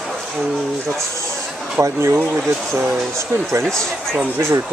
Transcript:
And that's quite new. We did screen prints from visual.